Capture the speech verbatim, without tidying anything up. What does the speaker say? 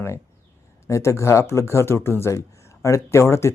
नाही, नाही तर घर आपलं घर तुटून जाईल. आणि तेवढं.